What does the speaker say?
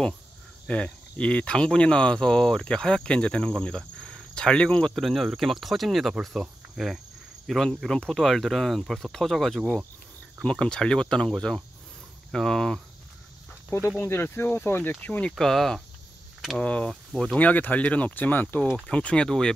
예, 이 당분이 나와서 이렇게 하얗게 이제 되는 겁니다. 잘 익은 것들은요, 이렇게 막 터집니다, 벌써. 예, 이런 포도알들은 벌써 터져 가지고 그만큼 잘 익었다는 거죠. 포도봉지를 씌워서 이제 키우니까 뭐 농약이 달 일은 없지만 또 병충해도.